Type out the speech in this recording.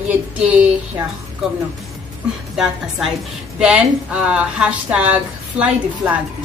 Ayede, yeah, governor. That aside. Then hashtag fly the flag.